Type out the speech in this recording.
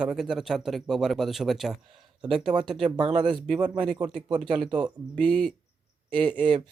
সবাইকে যারা আন্তরিক মোবারকবাদ শুভেচ্ছা। তো দেখতে পাচ্ছেন যে বাংলাদেশ বিমান বাহিনী কর্তৃক পরিচালিত BAF।